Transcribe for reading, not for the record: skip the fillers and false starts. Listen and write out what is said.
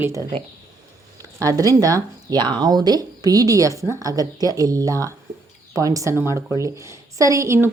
ಉಳಿತದೆ. ಆದ್ದರಿಂದ ಯಾವುದೇ PDFನ ಅಗತ್ಯ ಇಲ್ಲ. ಪಾಯಿಂಟ್ಸನ್ನು ಮಾಡಿಕೊಳ್ಳಿ. ಸರಿ, ಇನ್ನು.